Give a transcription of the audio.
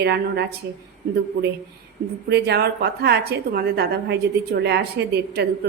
বেরানোর আছে দুপুরে। দুপুরে যাওয়ার কথা আছে, তোমাদের দাদাভাই যদি চলে আসে 1:30 2টোর।